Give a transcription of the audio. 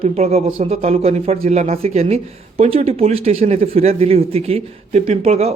पिंपळगाव बसवंत, तालुका निफाड, जिल्हा नाशिक यांनी Panchavati police station येथे फिर्याद दिली होती की ते पिंपळगाव.